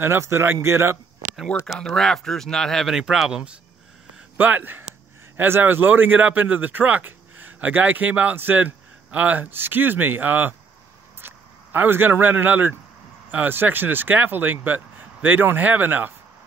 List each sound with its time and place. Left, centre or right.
0.0 s speech: right
1.8 s speech: centre
3.0 s speech: centre
4.4 s a man's voice: right